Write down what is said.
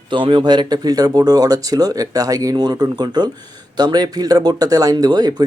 তো আমিও ভাইয়ের একটা ফিল্টার বোর্ডের অর্ডার ছিল, একটা high gain monotone control. তো আমরা এই ফিল্টার বোর্ডটাতে লাইন দেবো। এই।